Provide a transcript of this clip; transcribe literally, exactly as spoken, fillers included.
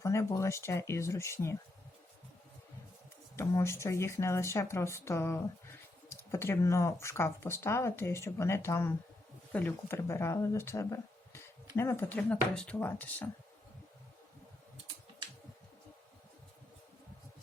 Вони були ще і зручні, тому що їх не лише просто потрібно в шкаф поставити, щоб вони там пилюку прибирали за себе. Ними потрібно користуватися.